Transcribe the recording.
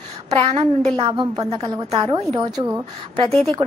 ప్రయాణం నుండి లాభం పొందగలుగుతారు. ఈరోజు ప్రతిదీ కూడా.